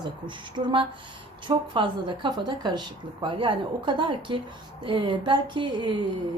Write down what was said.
Koşuşturma, çok fazla da kafada karışıklık var. Yani o kadar ki belki.